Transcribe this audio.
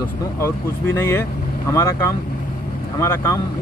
दोस्तों, और कुछ भी नहीं है। हमारा काम।